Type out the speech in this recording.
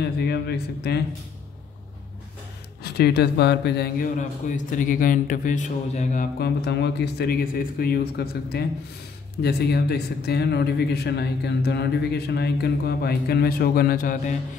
जैसे कि आप देख सकते हैं स्टेटस बार पे जाएंगे और आपको इस तरीके का इंटरफेस शो हो जाएगा। आपको मैं बताऊंगा किस तरीके से इसको यूज़ कर सकते हैं। जैसे कि आप देख सकते हैं नोटिफिकेशन आइकन, तो नोटिफिकेशन आइकन को आप आइकन में शो करना चाहते हैं।